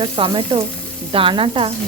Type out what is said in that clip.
Tomato দানাটা।